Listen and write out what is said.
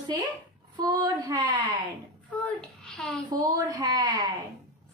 Say forehead. Forehead. Forehead.